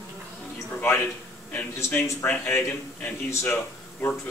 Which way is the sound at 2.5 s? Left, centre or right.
Left.